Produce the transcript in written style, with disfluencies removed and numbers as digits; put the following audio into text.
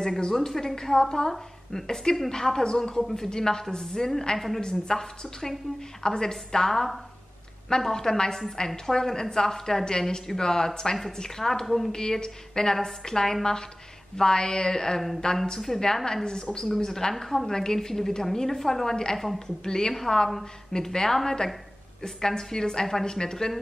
Sehr gesund für den Körper. Es gibt ein paar Personengruppen, für die macht es Sinn, einfach nur diesen Saft zu trinken. Aber selbst da, man braucht dann meistens einen teuren Entsafter, der nicht über 42 Grad rumgeht, wenn er das klein macht, weil dann zu viel Wärme an dieses Obst und Gemüse drankommt und dann gehen viele Vitamine verloren, die einfach ein Problem haben mit Wärme. Da ist ganz vieles einfach nicht mehr drin.